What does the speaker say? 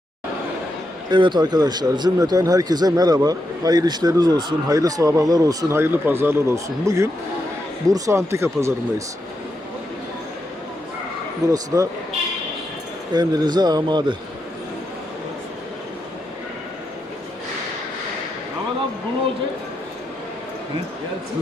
Evet arkadaşlar, cümleten herkese merhaba. Hayırlı işleriniz olsun, hayırlı sabahlar olsun, hayırlı pazarlar olsun. Bugün Bursa Antika Pazarı'ndayız. Burası da emrinize amade. Ama lan bu ne olacak?